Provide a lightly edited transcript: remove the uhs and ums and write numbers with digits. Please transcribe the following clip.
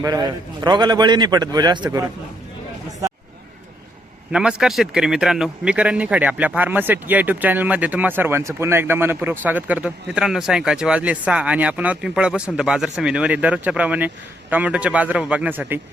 बरोबर, रोगाला बळी नाही पडत बुवा जास्त करून. नमस्कार शेतकरी मित्रांनो, मी करण निखाडे आपल्या फार्मासेट या युट्यूब चॅनलमध्ये तुम्हा सर्वांचं पुन्हा एकदा मनपूर्वक स्वागत करतो. मित्रांनो, सायंकाळचे वाजले 6 आणि आपण आहोत पिंपळा बसंत बाजार समितीमध्ये दररोजच्या प्रमाणे टोमॅटोच्या बाजार बघण्यासाठी.